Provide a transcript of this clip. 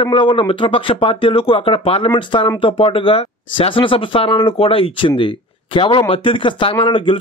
ఉన్న మిత్రపక్ష పార్టీలకు అక్కడ పార్లమెంట్ స్థానంతో పాటుగా శాసనసభ స్థానాలను కూడా ఇచ్చింది. కేవలం అత్యధిక స్థానాలను.